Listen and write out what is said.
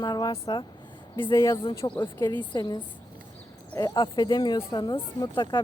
Varsa bize yazın, çok öfkeliyseniz, affedemiyorsanız mutlaka.